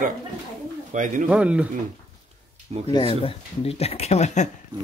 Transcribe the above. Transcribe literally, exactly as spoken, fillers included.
खुवाइदिनु। हो लु। म ल यहाँ त दुईटा क्यामेरा।